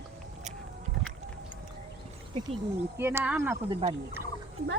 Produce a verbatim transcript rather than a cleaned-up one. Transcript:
কি কেনা আম না তোদের বাড়ি?